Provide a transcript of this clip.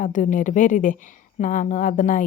ಅದು ನೆರವೇರಿದೆ. ನಾನು ಅದನ್ನು.